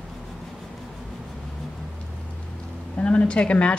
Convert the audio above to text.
Then I'm going to take a match.